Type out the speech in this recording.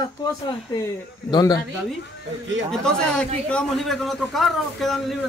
Cosas, ¿Dónde? David. Entonces aquí quedamos libres con otro carro, quedan libres.